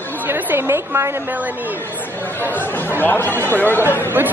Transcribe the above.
He's going to say, make mine a Milanese. Logic is priority. Which